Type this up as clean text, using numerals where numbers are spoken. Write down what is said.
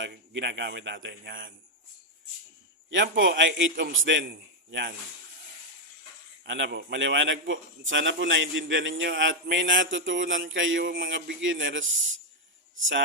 Ginagamit natin. Yan. Yan po ay 8 ohms din. Yan. Ano po, maliwanag po. Sana po naintindihan ninyo at may natutunan kayo mga beginners sa